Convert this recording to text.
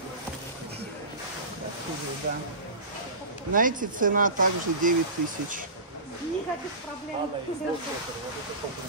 Да. На эти цена также 9 тысяч. Никаких проблем.